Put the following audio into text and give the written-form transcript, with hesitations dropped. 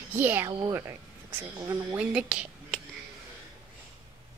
Yeah, looks like we're gonna win the cake.